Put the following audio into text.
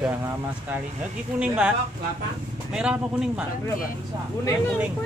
Udah lama sekali. Lagi kuning, Pak. Merah apa kuning, Pak? Kuning. Kuning.